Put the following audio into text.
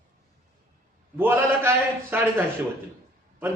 बोलायला काय 1050 होतील. पण.